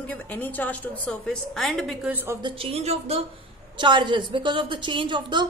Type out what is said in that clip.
Give any charge to the surface, and because of the change of the charges, because of the change of the